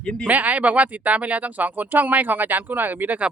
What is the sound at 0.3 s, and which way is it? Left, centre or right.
Speech, right.